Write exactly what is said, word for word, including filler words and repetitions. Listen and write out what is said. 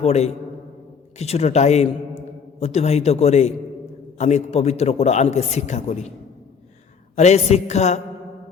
পড়ে কিছুটা টাইম অতিবাহিত করে আমি পবিত্র কোরআনকে শিক্ষা করি। আর এই শিক্ষা।